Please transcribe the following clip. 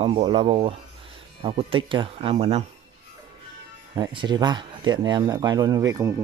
Bộ loa bầu acoustic AM5. Đấy, series 3, tiện em lại quay luôn quý vị cùng.